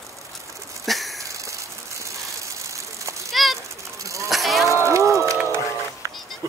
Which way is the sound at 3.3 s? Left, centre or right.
Centre.